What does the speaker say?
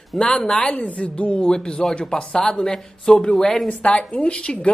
Na análise do episódio passado, né, sobre o Eren estar instigando